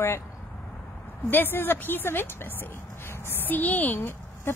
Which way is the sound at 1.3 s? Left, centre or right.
Left.